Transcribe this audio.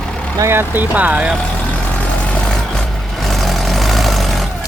นางงานตีป่าครับ